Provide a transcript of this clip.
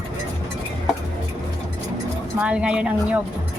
Mahal ngayon ang nyog.